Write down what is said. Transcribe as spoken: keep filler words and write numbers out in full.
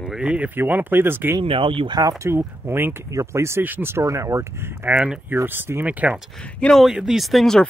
If you want to play this game now, you have to link your PlayStation Store network and your Steam account. You know, these things are